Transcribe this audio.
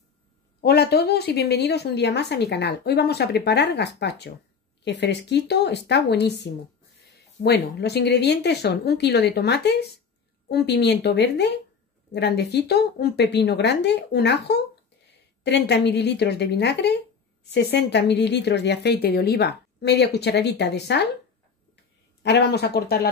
Hola a todos y bienvenidos un día más a mi canal. Hoy vamos a preparar gazpacho, que fresquito está buenísimo. Bueno, los ingredientes son un kilo de tomates, un pimiento verde grandecito, un pepino grande, un ajo, 30 mililitros de vinagre, 60 mililitros de aceite de oliva, media cucharadita de sal. Ahora vamos a cortar la